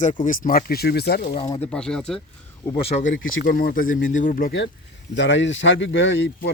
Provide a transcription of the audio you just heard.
খুবই স্মার্ট কৃষি অফিসার, ও আমাদের পাশে আছে উপসহকারী কৃষি কর্মকর্তা যে মেদিনীপুর ব্লকের, যারা এই সার্বিকভাবে এই।